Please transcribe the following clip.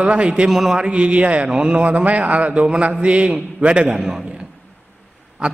හිතෙන් මොනවා හරි කිය කියා යනවා. ඔන්න ඔවා තමයි අර දෝමනස්සයෙන් වැඩ ගන්නවා කියන්නේ.